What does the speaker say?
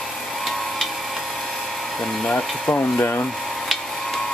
Gonna knock the foam down.